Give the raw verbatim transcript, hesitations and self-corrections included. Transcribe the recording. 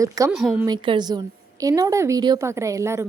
Welcome home maker zone. என்னோட video பார்க்குற எல்லாருமே.